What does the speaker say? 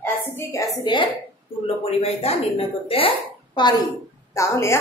Acetic অ্যাসিডের তুল্য পরিবাহিতা নির্ণয় করতে পারি। তাহলে।